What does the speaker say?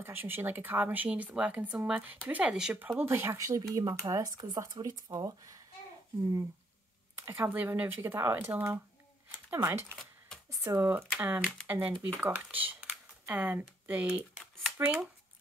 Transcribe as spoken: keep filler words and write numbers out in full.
A cash machine, like a card machine isn't working somewhere. To be fair, this should probably actually be in my purse because that's what it's for. Hmm. I can't believe I've never figured that out until now. Never mind. So, um, and then we've got um, the spring.